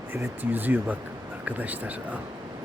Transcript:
Evet, yüzüyor bak arkadaşlar. Al.